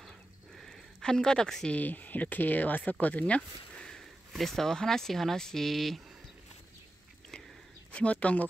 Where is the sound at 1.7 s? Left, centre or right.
Left; by 4.0 s centre.